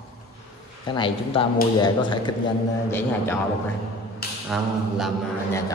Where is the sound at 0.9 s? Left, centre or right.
Centre.